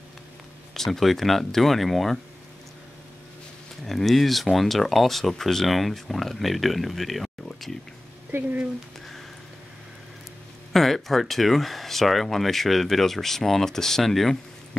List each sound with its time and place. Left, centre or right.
0.7 s speech: centre
3.8 s speech: centre
8.3 s speech: right
10.7 s speech: centre